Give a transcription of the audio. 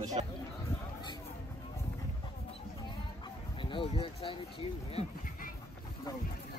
I know you're excited too, yeah.